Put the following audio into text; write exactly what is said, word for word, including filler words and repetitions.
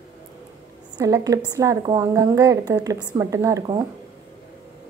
சில கிளிப்ஸ்லாம் இருக்கும், அங்கங்கே எடுத்த கிளிப்ஸ் மட்டும்தான் இருக்கும்.